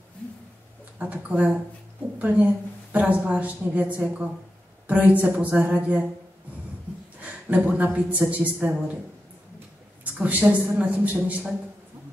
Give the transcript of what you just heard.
A takové úplně prazvláštní věci, jako projít se po zahradě nebo napít se čisté vody. Zkoušeli jste nad tím přemýšlet?